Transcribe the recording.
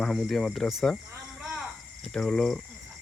মাহমুদিয়া মাদ্রাসা। এটা হলো।